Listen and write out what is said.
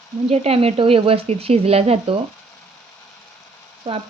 म्हणजे टॅमॅटो व्यवस्थित शिजला जातो. सो.